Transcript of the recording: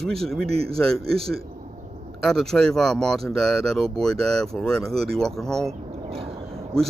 We did say it's after Trayvon Martin died, that old boy died for wearing a hoodie walking home. We